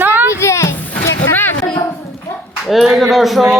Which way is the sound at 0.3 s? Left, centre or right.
Left.